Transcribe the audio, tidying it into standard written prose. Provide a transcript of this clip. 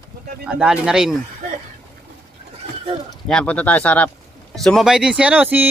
Adali na rin. Yan, punta tayo sa harap. Sumabay din si ano, si